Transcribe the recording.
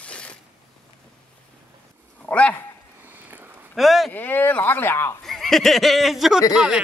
好嘞。哎，拿个俩，嘿嘿嘿，又大。